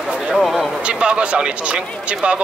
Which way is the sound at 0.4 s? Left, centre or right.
Centre.